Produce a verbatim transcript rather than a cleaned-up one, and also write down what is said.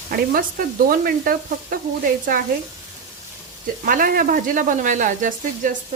आणि मस्त दोन मिनटं फक्त होऊ द्यायचं आहे. मला ह्या भाजीला बनवायला जास्तीत जास्त.